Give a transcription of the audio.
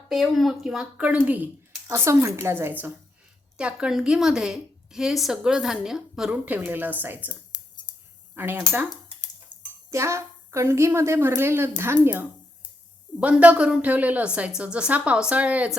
Pave किंवा कणगी असं म्हटलं जायचं. त्या कणगीमध्ये हे सगळं धान्य भरून ठेवलेलं असायचं. आणि आता त्या कणगीमध्ये भरलेलं धान्य बंद करून ठेवलेलं असायचं. जसा पावसाळा यायचा.